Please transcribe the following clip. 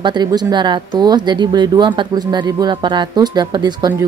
4.900, jadi beli dua 49.800 dapat diskon juga.